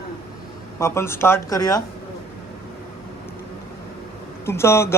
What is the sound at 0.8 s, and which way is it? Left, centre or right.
A man's voice, centre.